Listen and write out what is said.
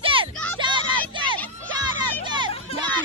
Jonathan! Jonathan!